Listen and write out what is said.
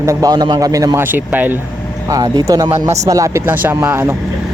Nagbaon naman kami ng mga sheet pile. Dito naman mas malapit lang siya maano.